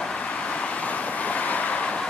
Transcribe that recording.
(no speech)